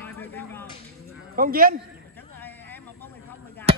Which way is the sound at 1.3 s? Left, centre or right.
Right.